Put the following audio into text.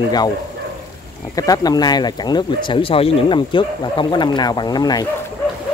Gầu. Cái Tết năm nay là chặn nước lịch sử so với những năm trước, là không có năm nào bằng năm này.